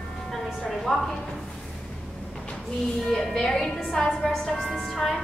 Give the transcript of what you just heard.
And we started walking. We varied the size of our steps this time.